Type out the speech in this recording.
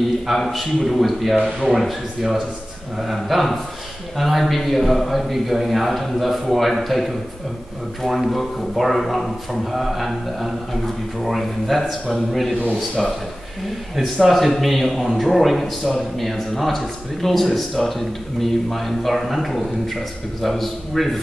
Out. She would always be out drawing. She's the artist Ann Dunn. And I'd be going out, and therefore I'd take a drawing book or borrow one from her, and I would be drawing, and that's when really it all started. Okay. It started me on drawing, it started me as an artist, but it also started me my environmental interest, because I was really the